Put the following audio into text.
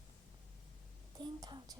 Then counter.